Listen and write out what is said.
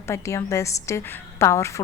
പറ്റിയ best powerful.